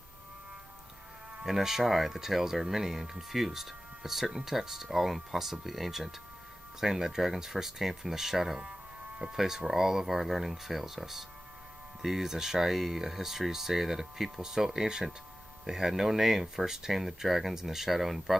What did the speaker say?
In Asshai, the tales are many and confused, but certain texts, all impossibly ancient, claim that dragons first came from the Shadow, a place where all of our learning fails us. These Asshai histories say that a people so ancient they had no name first tamed the dragons in the Shadow and brought